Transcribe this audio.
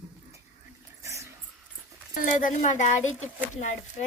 లేదని మా డాడీ తిప్పుతున్నాడు.